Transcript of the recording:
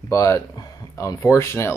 But unfortunately,